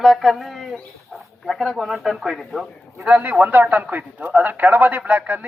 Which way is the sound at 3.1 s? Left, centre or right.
Right.